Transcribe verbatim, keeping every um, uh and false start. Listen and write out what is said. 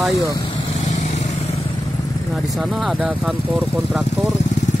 Ayo. Nah, di sana ada kantor kontraktor.